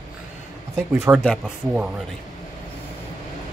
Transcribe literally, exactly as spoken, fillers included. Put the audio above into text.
I think we've heard that before already.